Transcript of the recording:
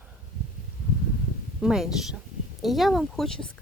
Менша. І я вам хочу сказати,